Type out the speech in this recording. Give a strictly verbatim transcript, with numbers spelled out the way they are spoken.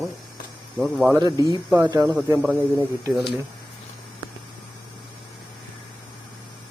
നമുക്ക് വളരെ ഡീപ്പായിട്ടാണ് സത്യം പറഞ്ഞാൽ ഇതിനെ കിട്ടിയത്, കണ്ടില്ലേ?